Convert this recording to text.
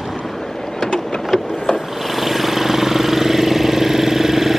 (no speech)